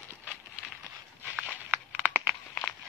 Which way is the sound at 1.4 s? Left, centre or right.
Centre.